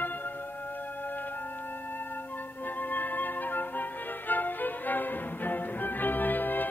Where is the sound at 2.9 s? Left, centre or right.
Left.